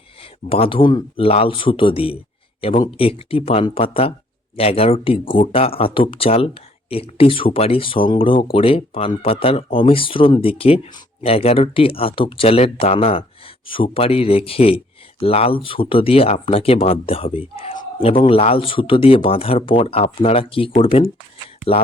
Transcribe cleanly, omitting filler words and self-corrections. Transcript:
বাঁধুন লাল সুতো দিয়ে এবং একটি পান পাতা, 11টি গোটা আতপ চাল, একটি সুপারি সংগ্রহ করে পান পাতার অমিশ্রণ দিকে 11টি আতপ চালের দানা সুপারি রেখে লাল সুতো দিয়ে আপনাকে বাঁধতে হবে। এবং লাল সুতো দিয়ে বাঁধার পর আপনারা কি করবেন? লাল